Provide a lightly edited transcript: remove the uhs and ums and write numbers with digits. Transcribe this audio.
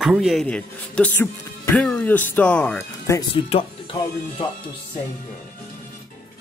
Created the Superior Star, thanks to Dr. Cog and Dr. Sager.